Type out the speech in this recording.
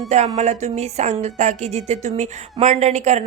तर आम्हाला तुम्ही सांगता की जिथे तुम्ही मांडणी करणार.